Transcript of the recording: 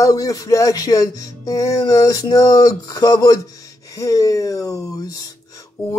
Reflection in the snow-covered hills.